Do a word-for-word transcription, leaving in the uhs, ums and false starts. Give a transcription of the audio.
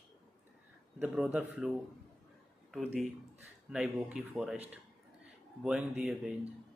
The brother flew to the Naiboki forest, vowing the avenge.